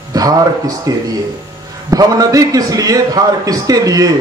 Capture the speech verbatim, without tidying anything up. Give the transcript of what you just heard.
धार किसके लिए, भवनदी किस लिए, धार किसके लिए।